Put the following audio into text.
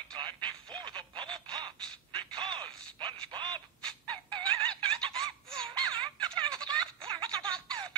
Time before the bubble pops, because SpongeBob.